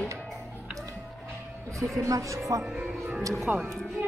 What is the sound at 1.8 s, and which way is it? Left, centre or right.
Speech, right.